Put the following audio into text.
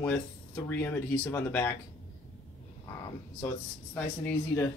With 3M adhesive on the back. So it's nice and easy to